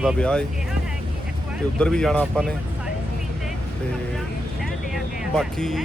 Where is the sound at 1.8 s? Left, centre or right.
Centre.